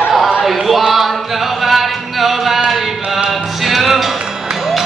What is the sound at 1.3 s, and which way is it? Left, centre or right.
Music, centre.